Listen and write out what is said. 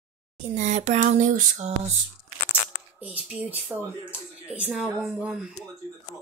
In there, Brownhill scores. It's beautiful. It's now 1-1.